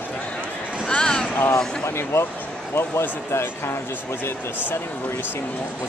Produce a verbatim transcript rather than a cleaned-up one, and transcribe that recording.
Um, Um, I mean, what what was it that kind of just, was it the setting where you seeing was